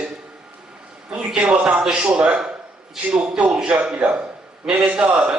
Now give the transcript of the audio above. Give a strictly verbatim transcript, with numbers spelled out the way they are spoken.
Bu ülkenin vatandaşı olarak içinde ukde olacak bir laf. Mehmet Ağar'ın.